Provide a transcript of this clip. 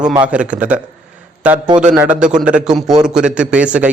ஆர்வமாக இருக்கின்றது. தற்போது நடந்து கொண்டிருக்கும் போர் குறித்து பேசுகையில்.